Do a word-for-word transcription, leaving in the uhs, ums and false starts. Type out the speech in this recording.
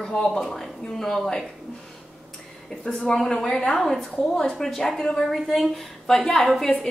Haul, but like, you know, like, if this is what I'm gonna wear now and it's cool, I just put a jacket over everything. But yeah, I hope you guys